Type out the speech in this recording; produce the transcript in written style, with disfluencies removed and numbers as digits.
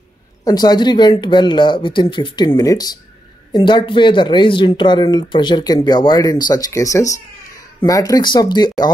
And surgery went well within 15 minutes. In that way, the raised intrarenal pressure can be avoided in such cases. Matrix of the